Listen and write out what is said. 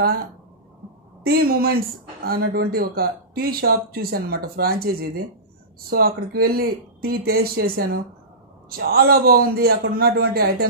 Tea moments అన్నటువంటి ఒక tea shop చూశాను అనమాట, ఫ్రాంచైజీ ఇది. సో అక్కడికి వెళ్ళి టీ టేస్ట్ చేశాను, చాలా బాగుంది. అక్కడ ఉన్నటువంటి ఐటమ్స్.